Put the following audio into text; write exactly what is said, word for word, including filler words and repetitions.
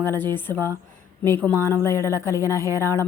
గల జేసువా, మీకు మానవుల ఎడల కలిగిన హేరాళ.